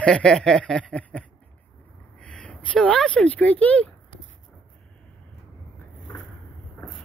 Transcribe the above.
So awesome, Squeaky.